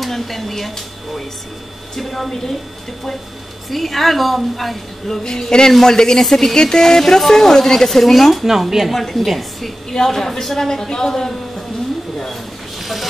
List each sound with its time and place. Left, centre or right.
0.0 s speech: centre
3.7 s a woman's voice: centre
5.2 s speech: left
8.0 s a woman's voice: centre
8.9 s a woman's voice: centre
9.8 s speech: centre
12.8 s vehicle: centre